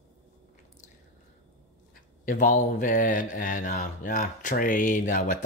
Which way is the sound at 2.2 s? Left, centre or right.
Left.